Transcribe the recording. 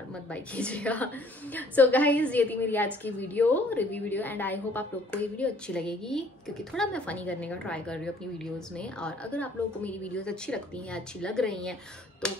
मत बाय कीजिएगा। So guys, ये थी मेरी आज की video, review video, and I hope आप लोग को ये वीडियो अच्छी लगेगी, क्योंकि थोड़ा मैं फ़नी करने का ट्राई कर रही हूँ अपनी वीडियोस में। और अगर आप लोगों को मेरी वीडियोस अच्छी लगती हैं, अच्छी लग रही हैं, तो।